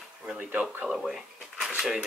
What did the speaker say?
Really dope colorway. I'll show you.